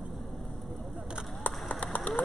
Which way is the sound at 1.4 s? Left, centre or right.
Left.